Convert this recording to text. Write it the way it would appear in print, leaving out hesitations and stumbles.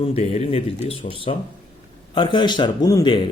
Değeri nedir diye sorsam. Arkadaşlar, bunun değeri